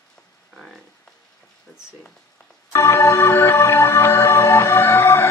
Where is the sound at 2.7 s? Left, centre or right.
Left.